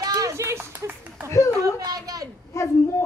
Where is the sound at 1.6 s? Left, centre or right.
Right.